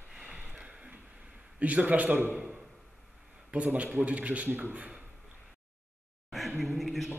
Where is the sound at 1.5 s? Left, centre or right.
Right.